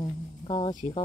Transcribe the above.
五四五。